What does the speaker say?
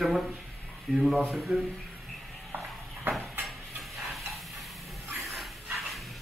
Im loseke.